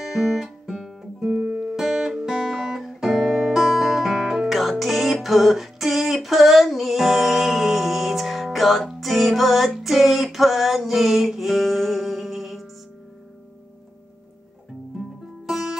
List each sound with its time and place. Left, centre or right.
0.0 s guitar: centre
1.4 s music: right
1.8 s music: centre
9.8 s female singing: centre
15.0 s music: centre